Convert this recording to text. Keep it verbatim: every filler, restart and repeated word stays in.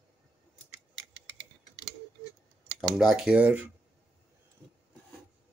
Come back here.